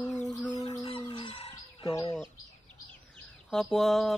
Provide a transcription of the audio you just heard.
Lu có họ bùa.